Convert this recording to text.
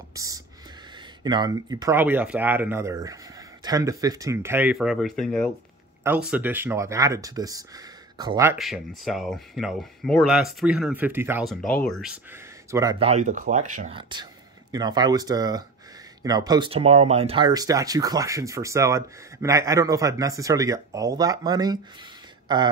You know, and you probably have to add another 10 to 15K for everything else additional I've added to this collection. So, you know, more or less $350,000 is what I'd value the collection at. You know, if I was to, you know, post tomorrow my entire statue collections for sale, I mean, I don't know if I'd necessarily get all that money.